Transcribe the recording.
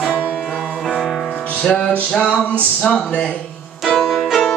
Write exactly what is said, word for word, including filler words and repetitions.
Church on Sunday.